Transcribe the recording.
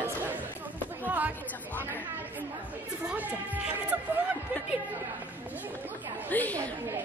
The vlog. It's a vlogger. It's a vlog day. It's a vlog day.